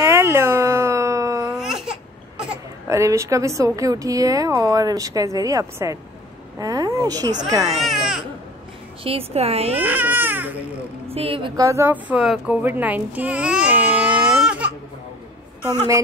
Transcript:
Hello. और रिविष्का भी सो के उठी है और Rivishka is very upset. She is crying. She is crying. See, because of COVID-19 and from many.